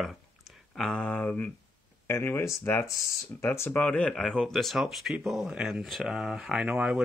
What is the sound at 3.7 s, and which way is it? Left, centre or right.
Speech, left.